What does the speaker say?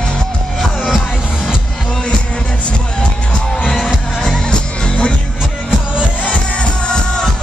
A life, oh yeah, that's what we call it. When you can't call it at all.